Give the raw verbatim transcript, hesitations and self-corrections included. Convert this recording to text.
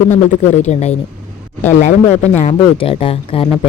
അമ്പലത്തിൽ കയറിയിട്ടുണ്ടായിന്. എല്ലാവരും പോയപ്പോൾ ഞാൻ പോയിട്ടാട്ടാ, കാരണം.